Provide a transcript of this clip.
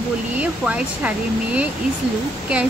बोलिए व्हाइट साड़ी में इस लुक कैसे।